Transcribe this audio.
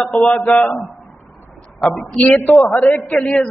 तकवा का। अब ये तो हर एक के लिए।